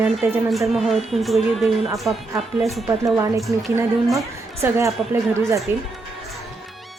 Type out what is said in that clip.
आणि त्याच्यानंतर मग हळद कुंकू वगैरे देऊन आपल्या सुपातलं वाण एकमेकींना देऊन मग सगळे आपापल्या घरी जातील.